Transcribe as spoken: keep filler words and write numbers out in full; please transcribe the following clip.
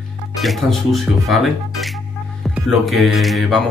Ya están sucios, ¿vale? Lo que vamos